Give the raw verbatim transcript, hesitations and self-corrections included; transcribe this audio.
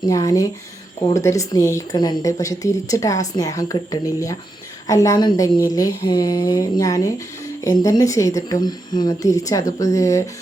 ഞാൻ കൂടുതൽ സ്നേഹിക്കണുണ്ട്, പക്ഷെ തിരിച്ചിട്ട് ആ സ്നേഹം കിട്ടണില്ല. അല്ലാന്നുണ്ടെങ്കിൽ ഞാൻ എന്തെന്നെ ചെയ്തിട്ടും തിരിച്ചത്.